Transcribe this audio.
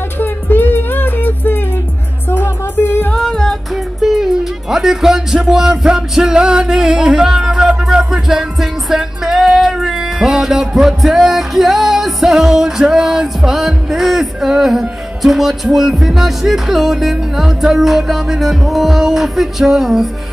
I can be anything, so I'ma be all I can be. Are the country boy from Trelawny. Representing St. Mary. Father, protect your soldiers from this earth. Too much wolf in a sheep clothing, out the road, I'm in a know how to trust.